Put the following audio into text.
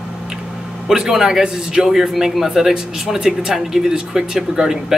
What is going on, guys? This is Joe here from Mangham Athletics. Just want to take the time to give you this quick tip regarding